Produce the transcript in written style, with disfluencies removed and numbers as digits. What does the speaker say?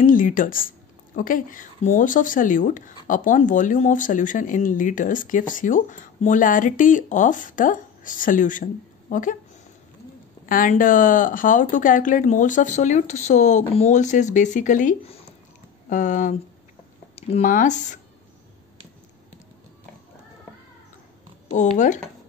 Liters. Okay, moles of solute upon volume of solution in liters gives you molarity of the solution. Okay, and how to calculate moles of solute? So moles is basically mass over